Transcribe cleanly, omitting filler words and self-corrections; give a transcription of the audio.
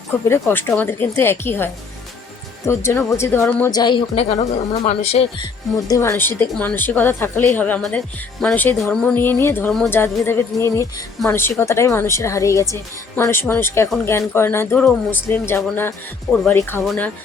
পেলে কষ্ট আমাদের কিন্তু একই হয়। তো ওর জন্য বলছি, ধর্ম যাই হোক না কেন, আমরা মানুষের মধ্যে মানসিকতা থাকলেই হবে। আমাদের মানুষের ধর্ম নিয়ে নিয়ে, ধর্ম জাত ভেদাভেদ নিয়ে নিয়ে মানসিকতাটাই মানুষের হারিয়ে গেছে। মানুষ মানুষকে এখন জ্ঞান করে না, ধরো মুসলিম যাব না, ওর বাড়ি খাবো না।